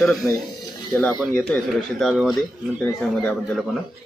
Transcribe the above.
करत नाही. त्याला आपण घेतोय सुरक्षित ताब्यामध्ये, नंतर निसर्गामध्ये आपण त्याला पण.